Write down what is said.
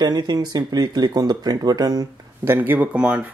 Anything, simply click on the print button, then give a command.